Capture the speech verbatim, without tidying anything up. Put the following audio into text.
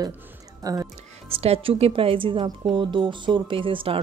Statue के prizes आपको दो सौ रुपये से स्टार्ट।